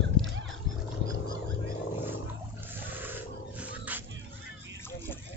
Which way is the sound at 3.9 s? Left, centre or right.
Centre.